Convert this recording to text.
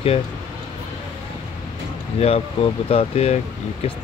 है, ये आपको बताते हैं कि किस।